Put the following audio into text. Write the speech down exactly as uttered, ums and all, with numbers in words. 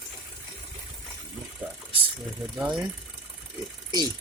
Ну, так ось виглядає. Ей!